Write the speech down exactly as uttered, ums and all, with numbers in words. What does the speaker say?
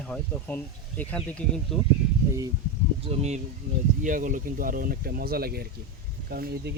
হয় তখন এখান থেকে কিন্তু এই জমির ইয়াগুলো কিন্তু আরও অনেকটা মজা লাগে আর কি, কারণ এদিকে।